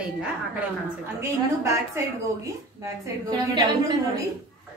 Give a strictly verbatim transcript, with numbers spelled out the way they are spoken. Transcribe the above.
ಇಲ್ಲ, ಆ ಕಡೆ ಕಾಣಿಸುತ್ತೆ. ಹಂಗೆ ಇನ್ನು ಬ್ಯಾಕ್ ಸೈಡ್ ಹೋಗಿ, ಬ್ಯಾಕ್ ಸೈಡ್ ಹೋಗಿ ಡೌನ್ ನೋಡಿ.